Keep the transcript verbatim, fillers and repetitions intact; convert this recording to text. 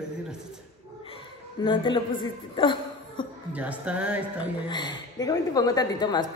No te lo pusiste todo. Ya está, está bien. Déjame te pongo tantito más.